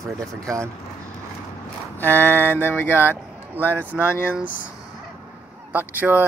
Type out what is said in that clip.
For a different kind. And then we got lettuce and onions, bok choy.